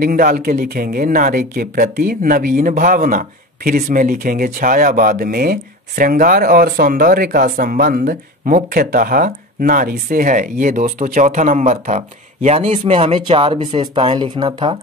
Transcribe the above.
डाल के लिखेंगे नारी के प्रति नवीन भावना। फिर इसमें लिखेंगे छायावाद में श्रृंगार और सौंदर्य का संबंध मुख्यतः नारी से है। ये दोस्तों चौथा नंबर था। यानी इसमें हमें चार विशेषताएं लिखना था।